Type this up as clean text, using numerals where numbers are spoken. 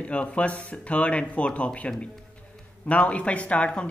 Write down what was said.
First, third and fourth option भी। Now if I start from